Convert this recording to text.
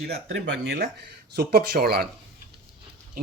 അത്രയും ഭംഗിയുള്ള സൂപ്പർ ഷോളാണ്.